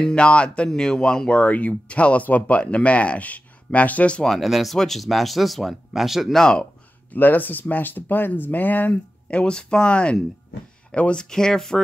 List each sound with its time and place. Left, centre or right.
0.0 s speech: centre
4.2 s speech: centre
7.1 s speech: left; by 11.8 s centre